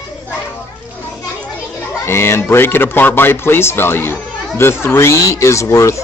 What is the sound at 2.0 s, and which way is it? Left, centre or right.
Speech, left.